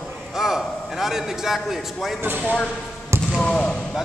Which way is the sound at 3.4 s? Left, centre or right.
Centre.